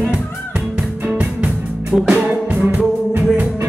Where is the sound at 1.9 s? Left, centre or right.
Centre.